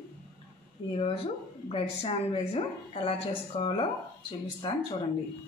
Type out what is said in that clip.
ఈరోజు bread sandwich ఎలా చేసుకోవాలో చూపిస్తాను చూడండి.